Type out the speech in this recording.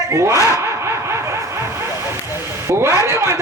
वा वा रे. माझा.